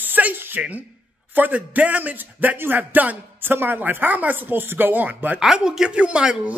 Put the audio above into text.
For the damage that you have done to my life. How am I supposed to go on? But I will give you my